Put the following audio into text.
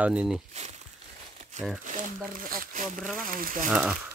Tahun ini. September, Oktober kan udah.